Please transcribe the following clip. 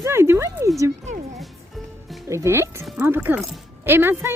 Güzel değil mi anneciğim? Evet. Evet. Al bakalım. Eymen sen.